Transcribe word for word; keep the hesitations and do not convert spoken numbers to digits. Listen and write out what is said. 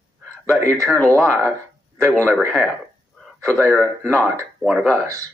But eternal life they will never have, for they are not one of us.